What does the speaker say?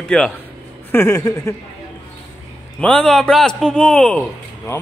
Aqui, ó. Manda um abraço pro burro.